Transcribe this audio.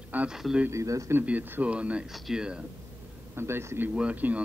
Absolutely. There's going to be a tour next year. I'm basically working on